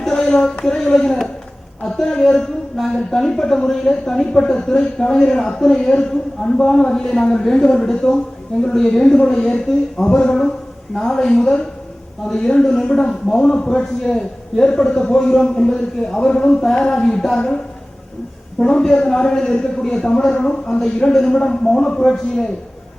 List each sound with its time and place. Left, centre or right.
0.0 s a sound: centre
0.6 s a man's voice: centre
18.6 s a man's voice: centre